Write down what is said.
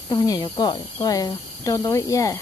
Tôi nhảy có coi trong tối yeah.